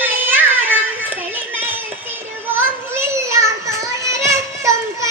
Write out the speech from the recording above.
കല്യാണം. തെളിമയിൽ തിരുവോമിലെല്ലാം തോയരത്തും.